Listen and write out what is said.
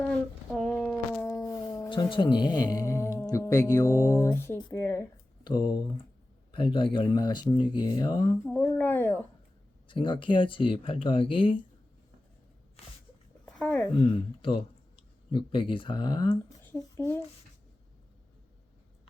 천천히 해. 602호. 11. 또 8 더하기 얼마가 16이에요? 몰라요. 생각해야지. 8 더하기 8. 또 602 4. 12.